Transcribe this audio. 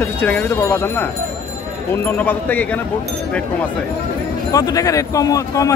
চিটাগাংয়ের ভিতরে বড় বাজার না, অন্য অন্য বাজার থেকে এখানে বহুত রেট কম আছে। কত টাকা রেট কম?